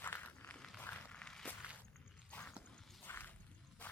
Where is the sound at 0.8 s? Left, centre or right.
Left.